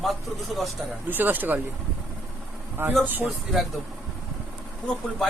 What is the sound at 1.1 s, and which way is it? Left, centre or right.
Speech, right.